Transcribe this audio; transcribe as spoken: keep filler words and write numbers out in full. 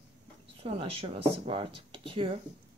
Son aşaması bu, artık bitiyor.